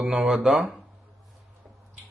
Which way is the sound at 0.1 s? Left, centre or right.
Centre.